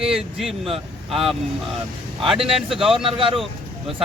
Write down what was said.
Ordinance governor గారు.